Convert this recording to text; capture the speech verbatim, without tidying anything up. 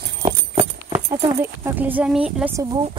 Attendez, donc les amis, là c'est beau.